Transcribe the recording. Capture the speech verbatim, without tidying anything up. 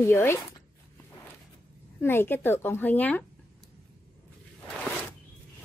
Dưới này cái tược còn hơi ngắn.